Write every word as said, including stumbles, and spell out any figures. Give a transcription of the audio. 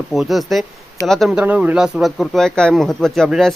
पोहोचत असते. चला तर मित्रांनो, व्हिडिओला सुरुवात करतोय. काय महत्त्वाची अपडेट आहे?